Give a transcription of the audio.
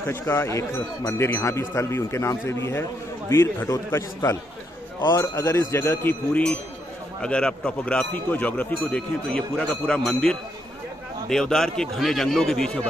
का एक मंदिर यहाँ भी स्थल भी उनके नाम से भी है, वीर घटोत्कच स्थल। और अगर इस जगह की पूरी अगर आप टोपोग्राफी को, ज्योग्राफी को देखें तो ये पूरा का पूरा मंदिर देवदार के घने जंगलों के बीच में।